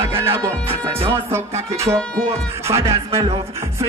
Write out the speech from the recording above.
Girl a bump. If I don't suck cocky, come go up. Bad as my love.